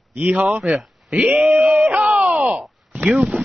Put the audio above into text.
Yeehaw? Yeah. Yeehaw! You.